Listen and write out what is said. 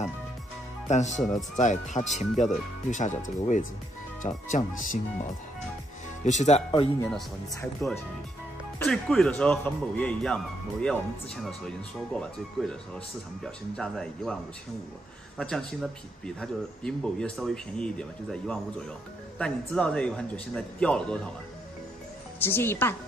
但是呢，在它前标的右下角这个位置叫匠心茅台，尤其在21年的时候，你猜多少钱一瓶？最贵的时候和某叶一样嘛，某叶我们之前的时候已经说过吧，最贵的时候市场表现价在15500，那匠心的比它就比某叶稍微便宜一点嘛，就在15000左右。但你知道这一款酒现在掉了多少吗？直接一半。